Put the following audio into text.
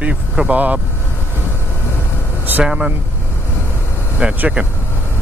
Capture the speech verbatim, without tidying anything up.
Beef kebab, salmon, and chicken.